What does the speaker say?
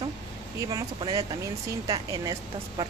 Y vamos a ponerle también cinta en estas partes.